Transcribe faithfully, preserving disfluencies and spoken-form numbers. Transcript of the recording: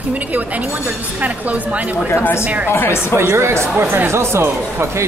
Communicate with anyone. They're just kind of closed-minded when it comes to marriage. Right, so but your ex-boyfriend is also Caucasian.